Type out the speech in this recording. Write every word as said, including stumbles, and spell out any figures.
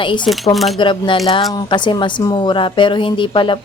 Naisip ko mag-Grab na lang kasi mas mura, pero hindi pala.